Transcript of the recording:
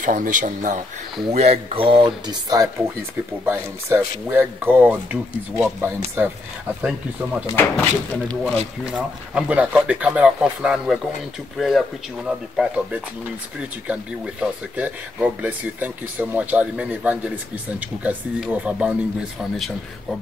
Foundation now, where God disciple his people by himself, where God do his work by himself. I thank you so much and I appreciate each and every one of you now. I'm going to cut the camera off now and we're going into prayer, which you will not be part of, but in spirit you can be with us, okay? God bless you. Thank you so much. I remain Evangelist Christian Chukwuka, CEO of Abounding Grace Foundation. God